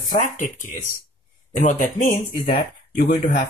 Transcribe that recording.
Refracted case, then what that means is that you're going to have